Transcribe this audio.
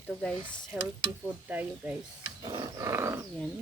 Ito guys, healthy food tayo guys. Ayan.